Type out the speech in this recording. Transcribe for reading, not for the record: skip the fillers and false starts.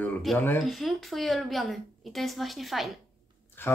Ulubiony. Mhm, twój ulubiony. I to jest właśnie fajne.